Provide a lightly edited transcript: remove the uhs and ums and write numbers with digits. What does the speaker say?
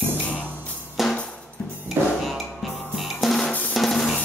(no speech)